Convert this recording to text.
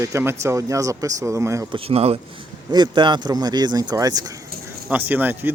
Яке ми цього дня записували, ми його починали від театру Марії Заньковецької. У нас є навіть відео.